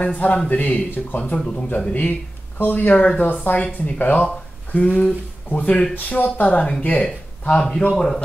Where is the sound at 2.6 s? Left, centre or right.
Left.